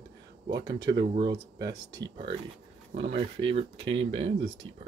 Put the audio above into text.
Welcome to the world's best tea party. One of my favorite Canadian bands is Tea Party.